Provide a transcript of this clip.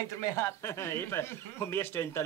Mehr hat. Eben. Und wir stehen da.